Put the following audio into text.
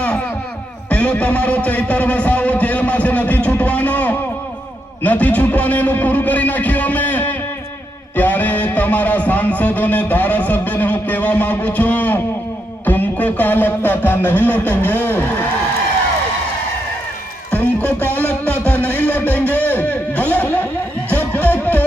પેલો તમારો ચૈતર વસાવો જેલમાં છે, નથી છૂટવાનો, નથી છૂટવાનો, એનું પૂરું કરી નાખ્યું અમે. ત્યારે તમારા સાંસદોને, ધારાસભ્યને હું કહેવા માંગુ છું, तुमको क्या लगता था नहीं लौटेंगे? तुमको क्या लगता था नहीं लौटेंगे? गलत। जब तक।